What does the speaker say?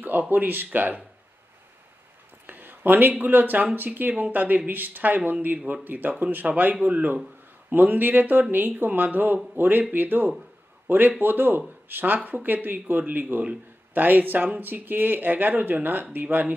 অপরিষ্কার। অনেকগুলো চামচিকে এবং তাদের বিষ্ঠায় মন্দির ভর্তি। তখন সবাই বলল, মন্দিরে তোর নেই কো মাধব, ওরে পেদো ওরে পোদো, শাঁখ ফুঁকে তুই করলি গোল। তাই চামচিকে 11 জনা দিবানি।